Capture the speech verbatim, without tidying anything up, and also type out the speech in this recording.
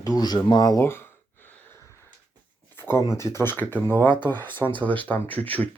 Дуже мало. В комнаті трошки темновато, сонце лише там чуть-чуть.